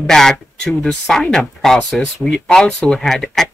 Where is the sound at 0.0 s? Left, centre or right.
Centre.